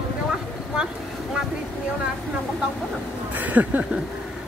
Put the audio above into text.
Tem uma atriz na porta não.